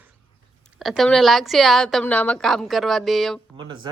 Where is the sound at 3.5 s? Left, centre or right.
Centre.